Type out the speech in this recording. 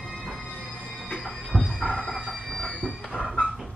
(no speech)